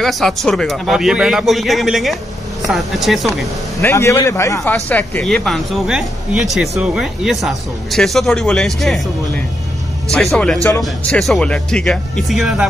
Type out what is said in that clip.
700 रुपए का। और ये बैंड आपको कितने के मिलेंगे? 600 के। नहीं, ये वाले भाई फास्ट ट्रैक के। ये 500 हो गए, ये 600 हो गए, ये 700 हो गए। 600 थोड़ी बोले इसके, 600 बोले, 600 बोले, चलो 600 बोले, ठीक है। इसी के साथ।